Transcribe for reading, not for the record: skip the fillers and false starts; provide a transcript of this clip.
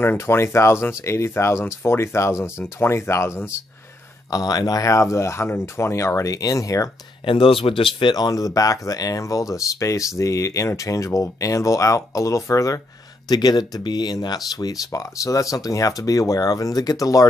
120 thousandths, 80 thousandths, 40 thousandths, and 20 thousandths. And I have the 120 already in here. And those would just fit onto the back of the anvil to space the interchangeable anvil out a little further to get it to be in that sweet spot. So that's something you have to be aware of. And to get the large